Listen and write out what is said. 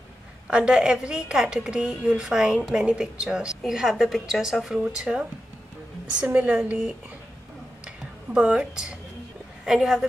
Under every category you'll find many pictures. You have the pictures of fruits here, similarly birds, and you have the